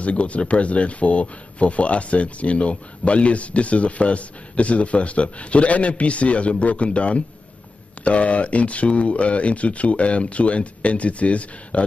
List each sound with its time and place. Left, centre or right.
0.0 s speech: left